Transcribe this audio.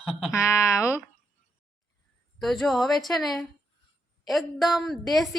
હા હો. તો જો હવે છે ને એકદમ દેશી.